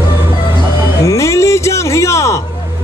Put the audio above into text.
नीली जांघिया।